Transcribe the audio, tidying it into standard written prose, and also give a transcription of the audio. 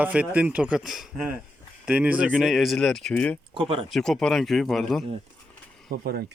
Şerafettin Tokat. He. Denizli Güney Eziler Köyü. Koparan. Koparan Köyü pardon. Evet. Koparan.